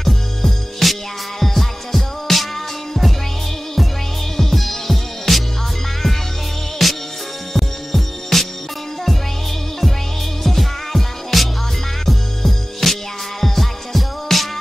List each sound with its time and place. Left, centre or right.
0.0 s music: centre
4.4 s music: centre
6.8 s music: centre
10.4 s music: centre